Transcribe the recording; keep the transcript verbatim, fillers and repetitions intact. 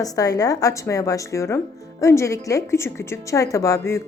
Nişastayla açmaya başlıyorum. Öncelikle küçük küçük çay tabağı büyük.